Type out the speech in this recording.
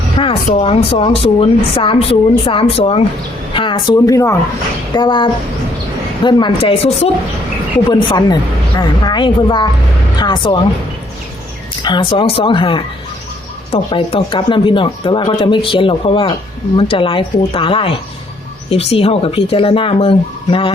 52 20 30 32 50 พี่น้อง แต่ว่าเพิ่นมั่นใจสุดๆ ผู้เพิ่นฝันน่ะ มหาเฮงเพิ่นว่า 52 52 25 ต้องไปต้องกลับนำพี่น้อง แต่ว่าเขาจะไม่เขียนหรอก เพราะว่ามันจะหลายคู่ตาลาย เอฟซีเฮากับพิจารณาเมืองนะ